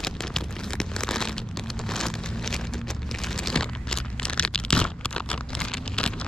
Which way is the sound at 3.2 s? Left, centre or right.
Centre.